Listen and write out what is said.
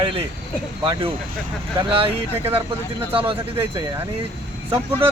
भांडू त्यांना ही ठेकेदार पद्धतीनं चालवण्यासाठी द्यायचं आहे आणि संपूर्ण.